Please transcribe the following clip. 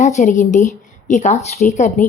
జరిగింది? ఇక శ్రీకర్ని.